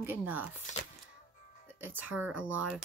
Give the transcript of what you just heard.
Enough. It's hurt a lot of